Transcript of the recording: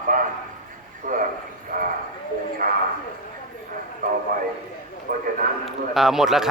บ้านเพื่อ บูชา ต่อไปเพราะฉะนั้นเมื่อ หมดแล้ว